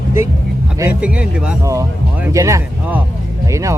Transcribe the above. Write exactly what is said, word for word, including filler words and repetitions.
Date, ah, twenty ngayon, di ba? Oo. Nandiyan na. Oo. Ayun na, oh.